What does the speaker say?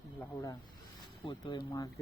লাউড়া কত মাছ।